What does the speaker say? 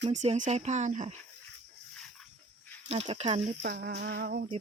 เหมือนเสียงสายพานค่ะ น่าจะคันหรือเปล่าเดี๋ยว